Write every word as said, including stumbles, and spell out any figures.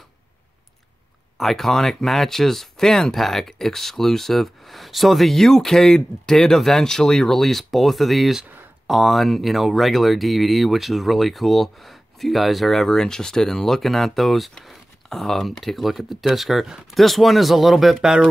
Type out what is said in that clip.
Iconic Matches Fan Pack exclusive. So the U K did eventually release both of these on, you know, regular D V D, which is really cool. If you guys are ever interested in looking at those, um, take a look at the disc art. This one is a little bit better.